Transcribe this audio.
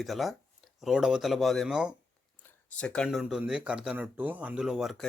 ఇతల road అవతల బాదేమో second ఉంటుంది కర్దనట్టు, అందులో వర్క్.